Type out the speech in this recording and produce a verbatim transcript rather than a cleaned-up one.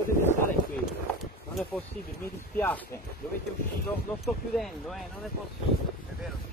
Potete stare qui, non è possibile, mi dispiace, dovete uscire, lo, lo sto chiudendo, eh, non è possibile. È vero.